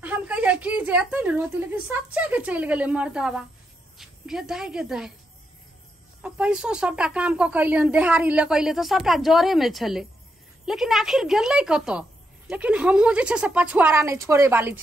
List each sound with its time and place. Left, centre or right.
0.0 s a woman's voice: centre
6.2 s a woman's voice: centre